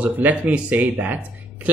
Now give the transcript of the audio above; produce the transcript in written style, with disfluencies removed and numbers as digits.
Let me say that.